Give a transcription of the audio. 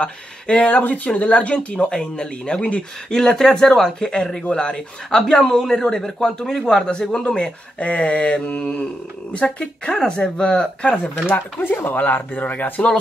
La posizione dell'argentino è in linea, quindi il 3-0 anche è regolare. Abbiamo un errore per quanto mi riguarda, secondo me, mi sa che Karasev, come si chiamava l'arbitro, ragazzi? Non lo